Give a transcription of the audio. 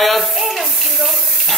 Én nem tudom.